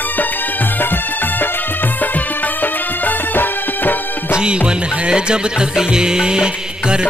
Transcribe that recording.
जीवन है जब तक ये कर।